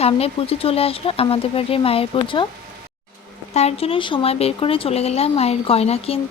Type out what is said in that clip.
সামনে পুজো চলে আসলো, আমাদের বাড়ির মায়ের পুজো। তার জন্য সময় বের করে চলে গেলাম মায়ের গয়না কিনতে।